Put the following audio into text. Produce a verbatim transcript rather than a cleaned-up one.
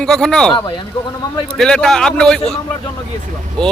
কখনো? না ভাই, আমি কখনো মামলাই করিনি। কিন্তু তাহলে তা আপনি ওই- মামলার জন্য গিয়েছিলাম। ও।